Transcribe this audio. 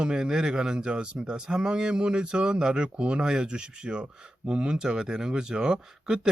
내려가는 자였습니다. 사망의 문에서 나를 구원하여 주십시오. 문문자가 되는 거죠. 그때.